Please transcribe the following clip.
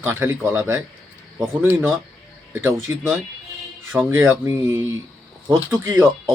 কাঁঠালি কলা দেয়, কখনোই না, এটা উচিত নয়। সঙ্গে আপনি হর্তুকি।